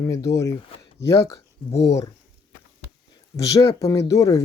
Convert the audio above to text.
Помідорів, як бор. Вже помідори.